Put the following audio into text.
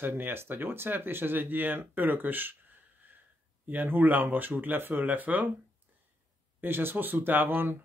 Szedni ezt a gyógyszert, és ez egy ilyen örökös, ilyen hullámvasút leföl-leföl, és ez hosszú távon.